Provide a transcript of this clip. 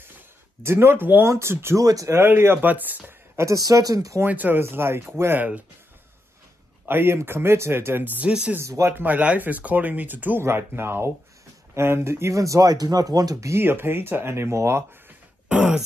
Did not want to do it earlier, but at a certain point I was like, well, I am committed and this is what my life is calling me to do right now. And even though I do not want to be a painter anymore,